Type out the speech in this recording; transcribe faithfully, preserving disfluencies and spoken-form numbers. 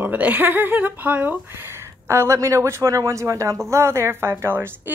Over there in a pile. Uh, let me know which one or ones you want down below. They are five dollars each.